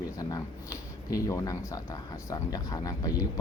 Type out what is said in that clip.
Nivesanaṃ. Bhiyyo naṃ satasahassaṃ, yakkhānaṃ payirupāsati,